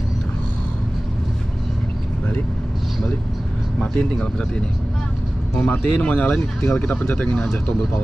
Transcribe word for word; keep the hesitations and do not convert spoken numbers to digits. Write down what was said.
Balik, balik. Matiin tinggal pencet ini. Mau matiin, mau nyalain tinggal kita pencet yang ini aja, tombol power.